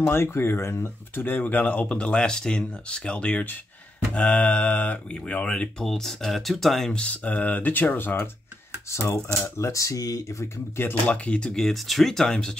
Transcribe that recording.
Mike here, and today we're gonna open the last tin, Skeledirge. We already pulled two times the Charizard, so let's see if we can get lucky to get three times the